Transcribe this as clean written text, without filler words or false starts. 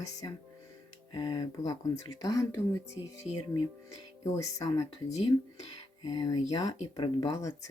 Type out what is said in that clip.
Була консультантом у цій фірмі. І ось саме тоді я і придбала.